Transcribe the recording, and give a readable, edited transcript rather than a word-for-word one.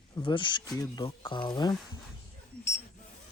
Вершки до кави.